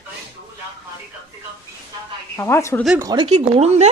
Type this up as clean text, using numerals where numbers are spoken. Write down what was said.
বাবা, ছোটদের ঘরে কি গরম দেয়।